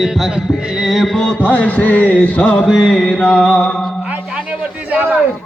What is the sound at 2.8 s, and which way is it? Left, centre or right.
Mantra, centre.